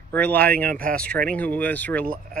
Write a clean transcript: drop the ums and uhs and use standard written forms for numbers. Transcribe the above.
Relying on past training, who was